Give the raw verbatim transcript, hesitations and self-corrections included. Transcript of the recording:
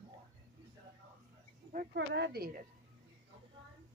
Look what I did.